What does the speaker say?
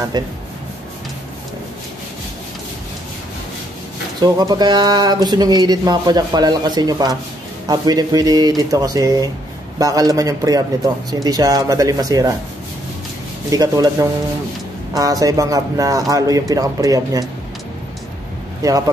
Natin. So kapag gusto nyo i-edit mga padyak, palalakasin nyo pa, pwede dito kasi bakal naman yung pre-hub nito. So hindi siya madali masira. Hindi katulad nung sa ibang hub na alloy yung pinakang pre-hub niya. Kaya kapag